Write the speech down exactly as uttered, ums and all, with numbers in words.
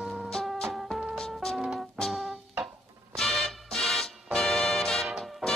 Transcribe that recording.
(no speech)